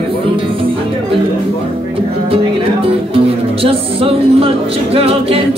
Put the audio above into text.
Just so much a girl can.